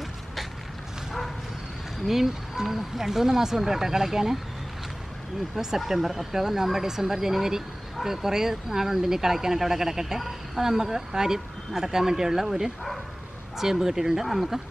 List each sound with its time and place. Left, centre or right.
2.0 s speech: centre
5.9 s speech: centre
6.4 s speech: centre
14.2 s speech: centre